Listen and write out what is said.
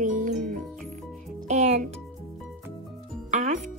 Green leaf. And ask